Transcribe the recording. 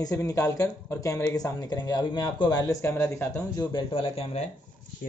से भी निकाल कर और कैमरे के सामने करेंगे। अभी मैं आपको वायरलेस कैमरा दिखाता हूँ, जो बेल्ट वाला कैमरा है। ये।